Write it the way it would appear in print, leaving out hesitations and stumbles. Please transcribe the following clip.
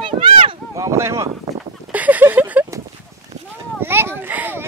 Mă anai mă.